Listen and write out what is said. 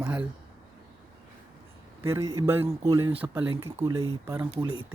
Mahal. Pero yung iba yung kulay yung sa palengke, kulay, parang kulay itim.